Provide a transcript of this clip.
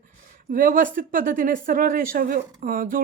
व्यवस्थित पद्धतीने सरळ रेषा जोड.